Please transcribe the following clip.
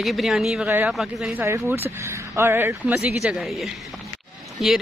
बिरयानी वगैरह, पाकिस्तानी सारे फूड्स, और मज़े की जगह है ये।